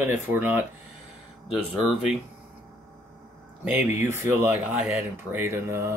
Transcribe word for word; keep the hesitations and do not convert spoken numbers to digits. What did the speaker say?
If we're not deserving, maybe you feel like I hadn't prayed enough.